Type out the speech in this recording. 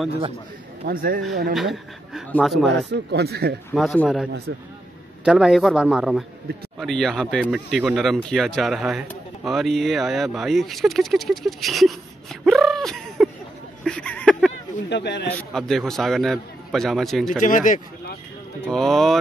कौन से है? मासू महाराज। कौन से? मासू महाराज। चल भाई एक और बार मार रहा हूँ मैं। और यहाँ पे मिट्टी को नरम किया जा रहा है। और ये आया भाई खिच खिच खिच खिच खिच खिच। उल्टा पैर है। अब देखो सागर ने पजामा चेंज कर लिया। और।